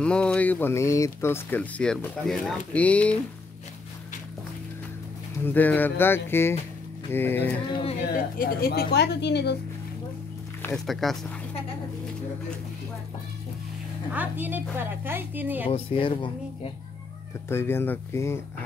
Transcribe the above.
Muy bonitos que el siervo tiene aquí. De verdad que este cuarto tiene dos. Esta casa. Esta casa tiene dos cuartos. Ah, tiene para acá y tiene aquí. Vos, siervo. También. Te estoy viendo aquí.